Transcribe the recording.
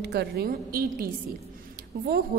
कर रही हूँ ETC। वो।